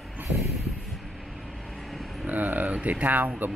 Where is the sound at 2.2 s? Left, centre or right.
Right.